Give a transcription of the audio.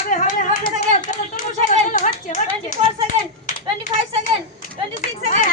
হবে, হবে, 21 second, 22 second, 24 second, 25 second, 26 second.